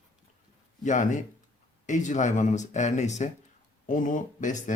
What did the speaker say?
Yani evcil hayvanımız eğer neyse onu besleyen.